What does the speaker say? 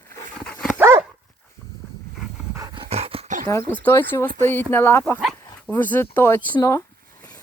Так, устойчиво стоїть на лапах вже точно.